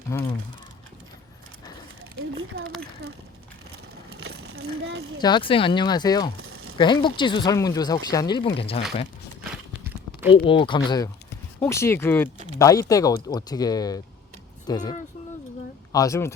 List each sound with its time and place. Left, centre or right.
0.1 s speech: centre
4.2 s a sound: right
5.2 s speech: left
6.4 s a sound: right
6.7 s speech: centre
10.4 s speech: left
15.9 s speech: centre